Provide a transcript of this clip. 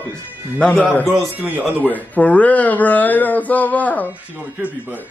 No, you have girls stealing your underwear. For real, bro. You know what I'm talking about? She gonna be creepy, but.